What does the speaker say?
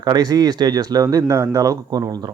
கடைசி ஸ்டேஜஸில் வந்து இந்த அளவுக்கு கூன் விழுந்துடும்.